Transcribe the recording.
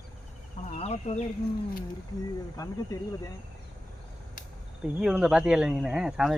ஆனால் ஆழத்தோடே இருக்குன்னு இருக்கு, அது கண்ணுக்கே தெரியலதே. இப்போ ஈ விழுந்த பார்த்தியா இல்லை நீனு? சாமி.